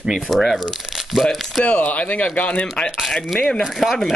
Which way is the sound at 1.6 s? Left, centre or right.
Left.